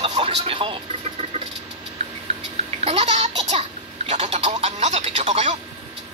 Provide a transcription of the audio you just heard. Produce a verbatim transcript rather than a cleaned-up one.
The forest before. Another picture. You're going to draw another picture, Pocoyo?